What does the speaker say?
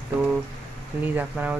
তো প্লিজ আপনারা।